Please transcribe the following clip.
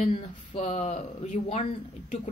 You want to